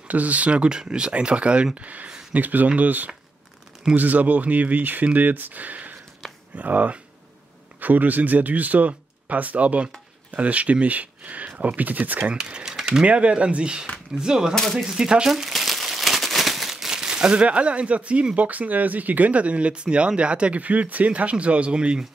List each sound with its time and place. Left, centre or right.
0.1 s speech: right
1.8 s speech: right
12.4 s speech: centre
13.0 s speech: right
14.5 s speech: centre
14.8 s speech: centre
15.2 s crumpling: centre; by 18.2 s right
18.3 s speech: right